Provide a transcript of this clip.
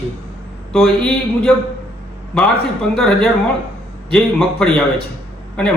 તો એ મુજબ 12થી 15 હજાર મણ જેવી મગફળી આવે છે અને.